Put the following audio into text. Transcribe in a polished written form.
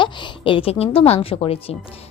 এদিকে কিন্তু মাংস করেছি।